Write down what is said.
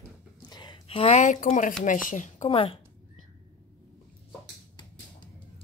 Hi, kom maar even, meisje. Kom maar.